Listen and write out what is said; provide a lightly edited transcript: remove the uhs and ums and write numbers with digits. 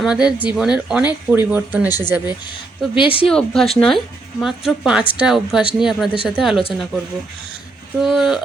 আমাদের জীবনের অনেক পরিবর্তন এসে যাবে। তো বেশি অভ্যাস নয়, মাত্র 5টা অভ্যাস নিয়ে আপনাদের সাথে আলোচনা করব। তো।